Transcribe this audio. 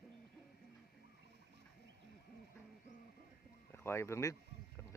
ค่อยๆ บ่ต้องดึง